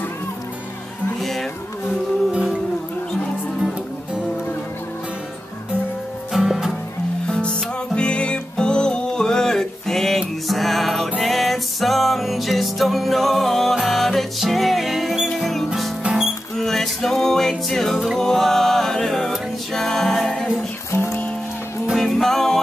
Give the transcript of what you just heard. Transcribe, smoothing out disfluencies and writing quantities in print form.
Yeah, ooh. Some people work things out and some just don't know how to change. Let's not wait till the water runs dry. We might.